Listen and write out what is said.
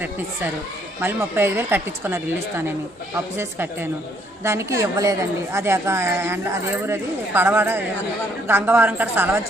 Return ఇచ్చారు. మళ్ళీ 35,000 కట్టించుకున్నారు ఇల్లు ఇస్తానని, అప్పు చేసి కట్టాను. దానికి ఇవ్వలేదండి. అది ఏ ఊరు, అది పడవాడ గంగవరం కాడ సలవని.